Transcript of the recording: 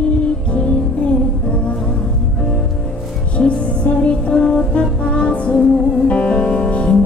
きてた。ひっそりと佇む。